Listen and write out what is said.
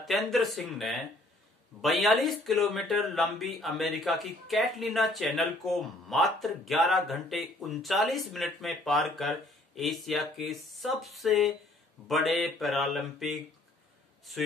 सत्येंद्र सिंह ने 42 किलोमीटर लंबी अमेरिका की कैटलीना चैनल को मात्र 11 घंटे 39 मिनट में पार कर एशिया के सबसे बड़े पैरालंपिक।